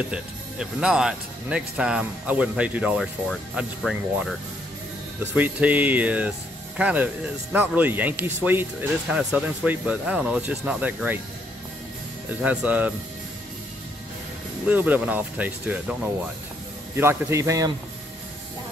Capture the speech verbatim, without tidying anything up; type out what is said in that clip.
It. If not, next time I wouldn't pay two dollars for it. I'd just bring water. The sweet tea is kind of, it's not really Yankee sweet. It is kind of Southern sweet, but I don't know, it's just not that great. It has a little bit of an off taste to it. Don't know what. You like the tea, Pam?